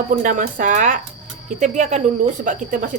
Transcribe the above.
Pun dah masak. Kita biarkan dulu sebab kita masih